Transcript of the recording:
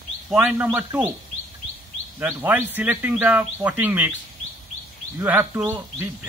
Point number 2, that while selecting the potting mix, you have to be